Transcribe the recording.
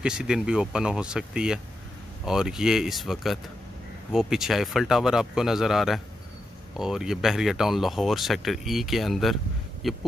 किसी दिन भी ओपन हो सकती है। और ये इस वक्त वो पीछे एफिल टावर आपको नज़र आ रहा है और ये बहरिया टाउन लाहौर सेक्टर ई के अंदर ये।